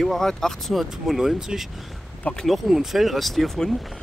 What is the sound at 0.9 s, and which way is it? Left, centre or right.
Speech, centre.